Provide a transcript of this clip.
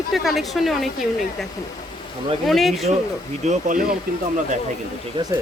একটা কালেকশনে অনেক ইউনিক দেখেন, আমরা কিন্তু অনেক সুন্দর। ভিডিও কলেও কিন্তু আমরা দেখাই কিন্তু, ঠিক আছে?